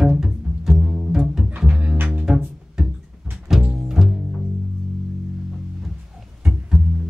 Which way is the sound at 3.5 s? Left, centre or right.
Centre.